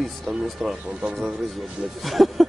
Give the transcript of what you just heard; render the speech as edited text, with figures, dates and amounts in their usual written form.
Там не страшно, он там загрызет, блядь.